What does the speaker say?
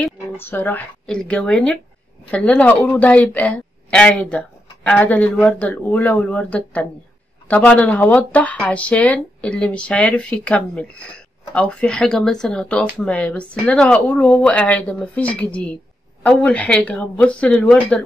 وشرحت الجوانب، فاللي أنا هقوله ده هيبقى إعادة للوردة الأولى والوردة التانية. طبعا أنا هوضح عشان اللي مش عارف يكمل أو في حاجة مثلا هتقف معاه، بس اللي أنا هقوله هو إعادة، مفيش جديد. أول حاجة هنبص للوردة.